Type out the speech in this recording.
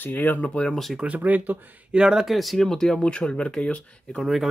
Sin ellos no podríamos seguir con ese proyecto. Y la verdad que sí me motiva mucho el ver que ellos económicamente